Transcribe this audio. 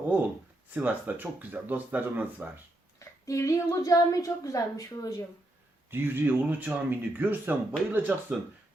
Oğul, Sivas'ta çok güzel dostlarımız var. Divriği Ulu Camii çok güzelmiş babacığım. Divriği Ulu Camii'ni görsen bayılacaksın.